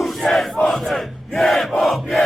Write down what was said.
Się zbożem, niebo.